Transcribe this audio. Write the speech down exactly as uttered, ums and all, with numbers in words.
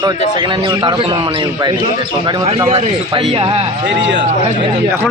যে second hand নিব তারও কোনো মানে উপায় নেই। সরকারি মতো তো আমরা কিছু পাই। এখন।